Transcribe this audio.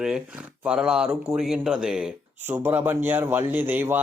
வரலாறு கூறுகின்றது. சுப்பிரமணியர் வள்ளி தெய்வானை.